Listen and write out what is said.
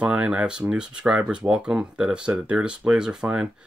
Fine. I have some new subscribers, welcome, that have said that their displays are fine.